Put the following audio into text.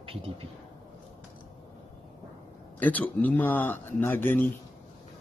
PDP. Eto, ni ma na gani.